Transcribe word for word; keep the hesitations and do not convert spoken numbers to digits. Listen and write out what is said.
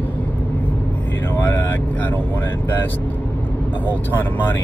You know, I, I, I don't want to invest a whole ton of money.